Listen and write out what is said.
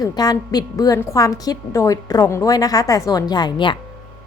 ถึงการบิดเบือนความคิดโดยตรงด้วยนะคะ แต่ส่วนใหญ่เนี่ย